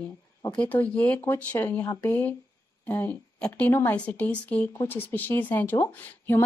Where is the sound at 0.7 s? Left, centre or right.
Left.